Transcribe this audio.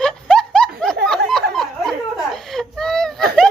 ওইদিকে কোথায়? ওইদিকে কোথায়?